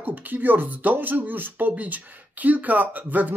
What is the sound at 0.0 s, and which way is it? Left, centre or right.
Speech, right.